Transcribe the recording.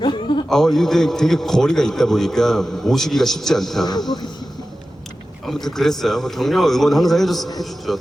이게 되게 거리가 있다 보니까 모시기가 쉽지 않다. 아무튼 그랬어요. 격려와 응원 항상 해줬죠.